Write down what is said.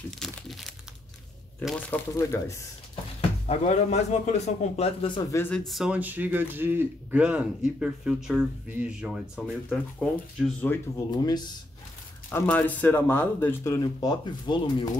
Título aqui. Tem umas capas legais. Agora, mais uma coleção completa, dessa vez a edição antiga de Gun, Hyper Future Vision, edição meio tanco com 18 volumes. Amar e Ser Amado, da editora New Pop, volume 1.